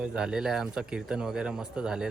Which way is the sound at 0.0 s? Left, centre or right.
Centre.